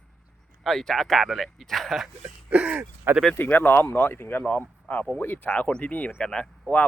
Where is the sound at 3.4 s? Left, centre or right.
Left.